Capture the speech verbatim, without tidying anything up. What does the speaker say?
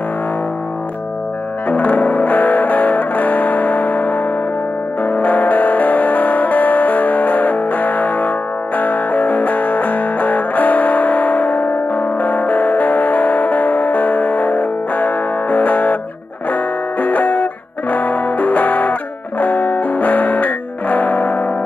(no speech)